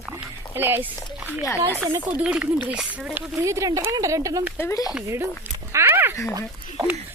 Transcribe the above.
അല്ലേ guys? Guys, എന്നെ കൊതുക് കടിക്കുന്നുണ്ട് ഗൈസ്. ഇത് രണ്ടെണ്ണം കണ്ടോ? രണ്ടെണ്ണം എവിടെ? ആ.